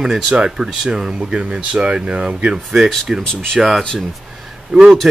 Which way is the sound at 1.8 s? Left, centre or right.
Right.